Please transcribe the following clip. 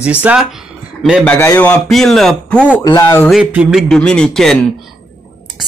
Di sa, men bagay yo anpil pou la Repiblik Dominikèn.